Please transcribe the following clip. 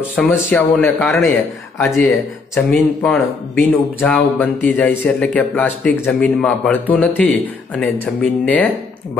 સમસ્યાઓને કારણે આજે જમીન પણ બિન ઉપજાઉ બનતી જાય છે, એટલે કે પ્લાસ્ટિક જમીનમાં ભળતું નથી અને જમીનને.